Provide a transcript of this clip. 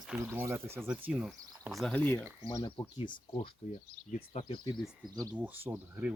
Піду домовлятися за ціну. Взагалі у мене покіс коштує від 150 до 200 гривень.